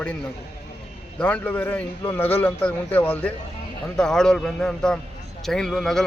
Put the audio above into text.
పడింది నాకు. దాంట్లో వేరే ఇంట్లో నగలు అంతా ఉంటే వాళ్ళది అంతా ఆడవాళ్ళ పని అంతా చైన్లు నగలు.